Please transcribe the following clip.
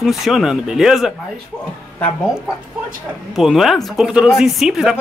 Funcionando, beleza? Mas, pô, tá bom 4 fontes, cara. Pô, não é? Computadorzinho simples, dá pra